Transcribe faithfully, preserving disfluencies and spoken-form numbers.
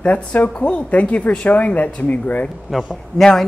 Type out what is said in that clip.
That's so cool. Thank you for showing that to me, Greg. No problem. Now, I